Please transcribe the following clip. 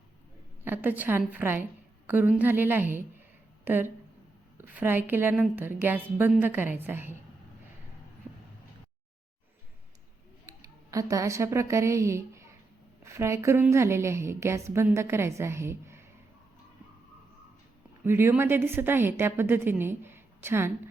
आता छान फ्राय करून झालेला आहे. तर फ्राय केल्यानंतर गॅस बंद करायचा आहे. आता अशा प्रकारे हे फ्राय करून झालेले आहे. गॅस बंद करायचा आहे. व्हिडिओमध्ये दिसत आहे त्या पद्धतीने छान.